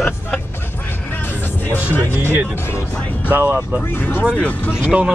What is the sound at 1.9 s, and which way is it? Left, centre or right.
Speech, left.